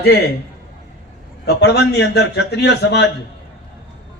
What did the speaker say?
આજે કપડવંજની અંદર ક્ષત્રિય સમાજ.